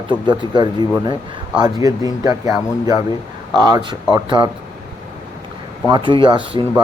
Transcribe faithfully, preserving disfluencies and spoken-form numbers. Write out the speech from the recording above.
জাতক জাতিকার জীবনে আজকের দিনটা কেমন যাবে? আজ অর্থাৎ পাঁচই আশ্বিন বা।